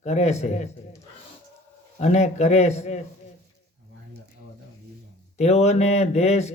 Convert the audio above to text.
કરે છે અને કરે તેઓને દેશ.